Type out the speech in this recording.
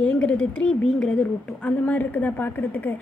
ஏங்கிறது 3, பிங்கிறது √2. அந்த மாதிரி இருக்குதா பார்க்குறதுக்கு?